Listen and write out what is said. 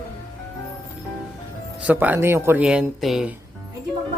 So, paano yung kuryente? Ay, di.